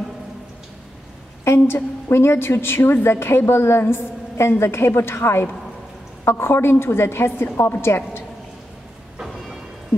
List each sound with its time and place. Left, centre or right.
1.4 s a woman's voice: left